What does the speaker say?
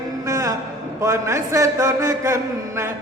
పనస తొనకన్న.